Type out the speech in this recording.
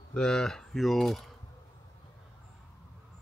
There your.